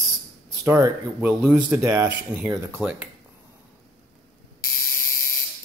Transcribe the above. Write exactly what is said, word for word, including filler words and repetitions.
Start, we'll lose the dash and hear the click.